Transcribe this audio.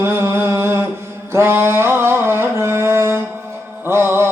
Kanı.